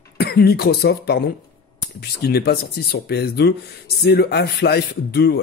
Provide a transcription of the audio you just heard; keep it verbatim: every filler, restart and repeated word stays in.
Microsoft, pardon, puisqu'il n'est pas sorti sur P S deux, c'est le Half-Life deux.